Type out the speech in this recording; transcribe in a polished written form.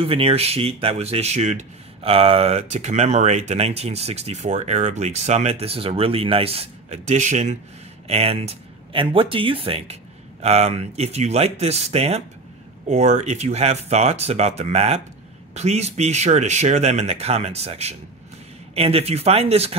Souvenir sheet that was issued to commemorate the 1964 Arab League Summit. This is a really nice addition. And what do you think? If you like this stamp, or if you have thoughts about the map, please be sure to share them in the comment section. And if you find this